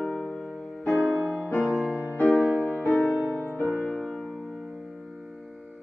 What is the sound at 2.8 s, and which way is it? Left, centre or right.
Music, left.